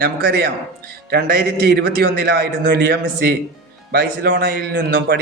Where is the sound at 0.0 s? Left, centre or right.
Right.